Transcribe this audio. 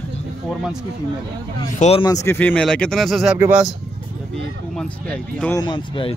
ये 4 मंथ्स की फीमेल है। 4 मंथ्स की फीमेल है। कितने अरसे से आपके पास? ये अभी 2 मंथ्स पे आई थी। 2 मंथ्स पे आई।